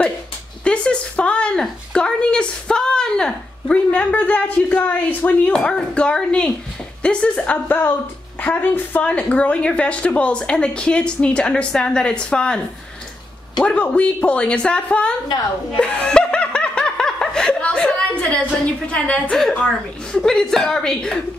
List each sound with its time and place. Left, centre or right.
0.7 s speech: centre
7.6 s speech: left
15.8 s snicker: centre
20.1 s speech: centre